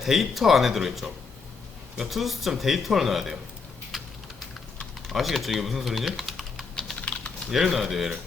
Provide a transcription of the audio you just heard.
데이터 안에 들어있죠. 그러니까 todos.data를 넣어야 돼요. 아시겠죠? 이게 무슨 소리인지? 얘를 넣어야 돼요, 얘를.